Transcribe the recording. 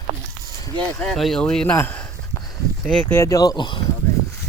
Sige, sir. Ay, uwi na. Sige, Kuya Joe. Okay.